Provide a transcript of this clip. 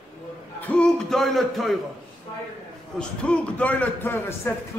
Two Gdoilei Torah. Those two Gdoilei Torah said.